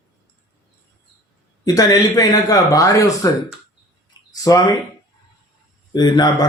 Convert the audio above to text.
ఇతను వెళ్ళిపోయినాక భార్య వస్తుంది, స్వామి నా భర్త.